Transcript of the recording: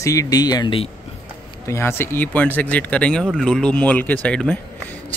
C, D and E। तो यहाँ से ई पॉइंट से एग्जिट करेंगे और लुलु मॉल के साइड में।